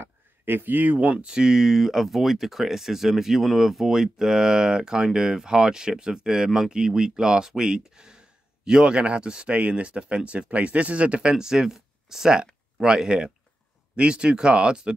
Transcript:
If you want to avoid the criticism, if you want to avoid the kind of hardships of the monkey week last week, you're going to have to stay in this defensive place. This is a defensive set right here. These two cards, the